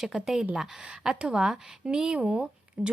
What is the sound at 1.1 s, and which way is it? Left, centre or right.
A woman's voice, right.